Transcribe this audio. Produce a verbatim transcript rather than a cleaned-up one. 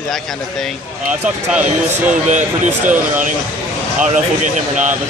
That kind of thing. Uh, I've talked to Tyler Ulis a little bit. Purdue's still in the running. I don't know if we'll get him or not, but.